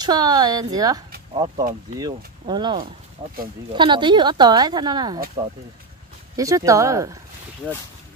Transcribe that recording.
Cho gì đó? Ở tòn gì? Ồ lo. Ở tòn gì? Thằng nó tới ở tòn ấy, thằng nó nè. Ở tòn thì. Đi cho tòn rồi.